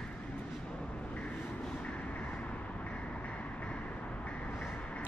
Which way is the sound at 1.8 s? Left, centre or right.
Left.